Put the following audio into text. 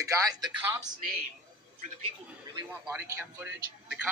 The cop's name, for the people who really want body cam footage, the cop.